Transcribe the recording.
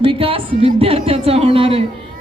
विकास विद्यार्थ्याचा होणार आहे.